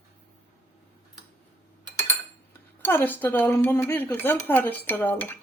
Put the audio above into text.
Karıştıralım bunu, bir güzel karıştıralım.